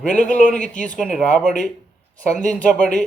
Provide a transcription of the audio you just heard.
వెలుగులోనికి తీసుకొని రాబడి, సంధించబడి.